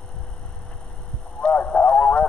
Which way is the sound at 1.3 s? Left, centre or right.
Left.